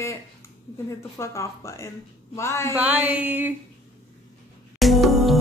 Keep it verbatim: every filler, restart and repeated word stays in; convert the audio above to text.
You can hit the fuck off button. Bye. Bye.